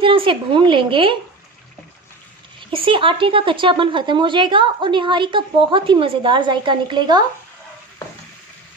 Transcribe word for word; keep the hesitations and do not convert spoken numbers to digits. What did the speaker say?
तरह से भून लेंगे। इससे आटे का कच्चापन ख़त्म हो जाएगा और निहारी का बहुत ही मज़ेदार जायका निकलेगा।